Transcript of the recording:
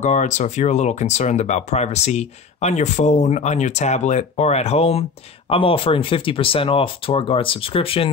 So if you're a little concerned about privacy on your phone, on your tablet, or at home, I'm offering 50% off TorGuard subscription.